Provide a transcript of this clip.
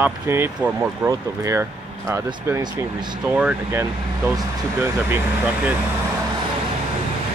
Opportunity for more growth over here. This building is being restored. Again, those two buildings are being constructed.